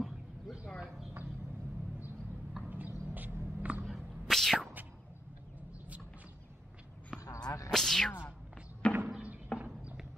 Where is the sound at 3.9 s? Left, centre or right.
Centre.